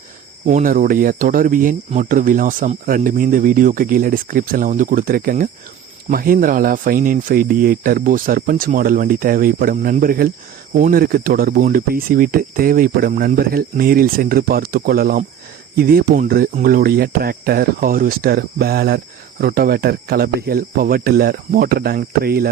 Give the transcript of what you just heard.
ஓனருடைய தொடர்பு எண் மற்றும் விலாசம் ரெண்டுமே இந்த வீடியோக்கு கீழே டிஸ்கிரிப்ஷனில் வந்து கொடுத்துருக்கேங்க. மஹேந்திராவில் 595 DI turbo Sarpanch model வண்டி தேவைப்படும் நண்பர்கள் ஓனருக்கு தொடர்பு கொண்டு பேசிவிட்டு தேவைப்படும் நண்பர்கள் நேரில் சென்று பார்த்து கொள்ளலாம். இதே போன்று உங்களுடைய tractor, harvester, baler, rotavator, கலப்பைகள், power tiller, motor tank, trailer.